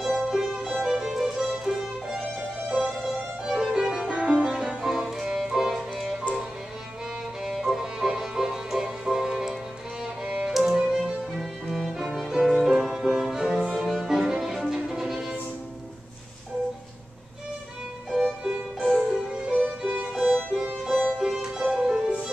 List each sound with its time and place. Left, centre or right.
0.0 s music: centre
4.0 s music: right
7.4 s music: centre
10.2 s violin: centre
10.5 s music: centre
13.6 s music: centre
13.8 s music: centre
18.1 s music: centre
20.1 s violin: centre
20.5 s music: centre